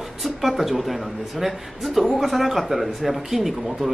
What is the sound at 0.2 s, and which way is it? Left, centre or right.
Speech, centre.